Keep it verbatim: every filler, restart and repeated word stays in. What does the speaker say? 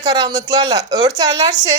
Karanlıklarla örterlerse.